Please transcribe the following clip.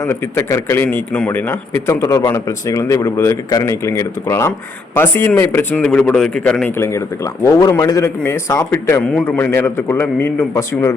அந்த பித்த கற்களையும் நீக்கணும் அப்படின்னா பித்தம் தொடர்பான பிரச்சனைகள் வந்து விடுபடுவதற்கு கருணைக்கிழங்கு எடுத்துக்கொள்ளலாம். பசியின்மை பிரச்சனை விடுபடுவதற்கு கருணைக்கிழங்கு எடுத்துக்கலாம். ஒவ்வொரு மனிதனுக்குமே சாப்பிட்ட 3 மணி நேரத்துக்குள்ள மீண்டும் பசி உணர்வு